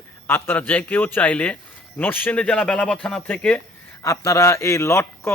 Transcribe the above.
আপনারা যে কেউ চাইলে নরসিংদী জেলা বেলাবো থানা থেকে আপনারা এই লটকন।